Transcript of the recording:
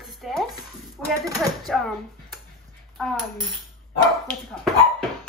This we have to put what's it called?